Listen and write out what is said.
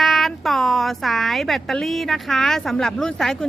การต่อสายแบตเตอรี่นะคะสำหรับรุ่นสายกุญ